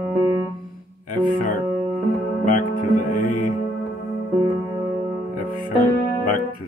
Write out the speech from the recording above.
F sharp, back to the A, F sharp, back to